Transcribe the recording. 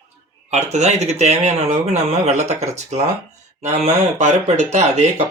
அடுத்ததாக இதுக்கு தேவையான அளவுக்கு நம்ம வெல்லத்தை கரைச்சிக்கலாம். நாம் பருப்பு எடுத்த அதே கப்.